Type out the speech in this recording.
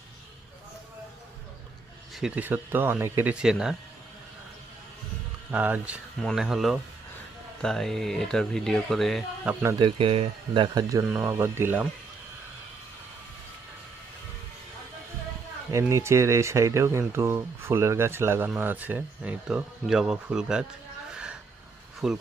স্মৃতিসৌধ অনেকেরই চেনা, আজ মনে হলো তাই এটা ভিডিও করে আপনাদেরকে দেখার জন্য আবার দিলাম। এর নিচের এই সাইডেও কিন্তু ফুলের গাছ লাগানো আছে, এই তো জবা ফুল গাছ, ফুল।